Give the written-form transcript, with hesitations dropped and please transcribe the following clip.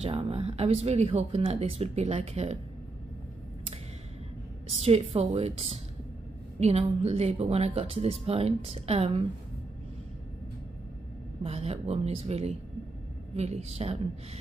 Drama. I was really hoping that this would be like a straightforward, you know, labour when I got to this point. Wow, that woman is really, really shouting.